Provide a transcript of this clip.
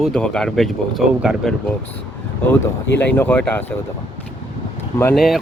ও দেখো garbage box, ও garbage box, ও দেখো এই লাইনও কয়টা আছে, ও দেখো মানে।